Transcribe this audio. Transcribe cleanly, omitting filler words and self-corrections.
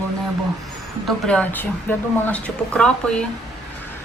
Небо добряче. Я думала, що покрапає.